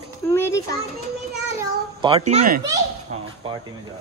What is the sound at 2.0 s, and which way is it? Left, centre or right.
Speech, centre.